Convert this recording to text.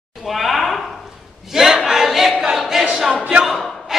3. Viens à l'école des champions.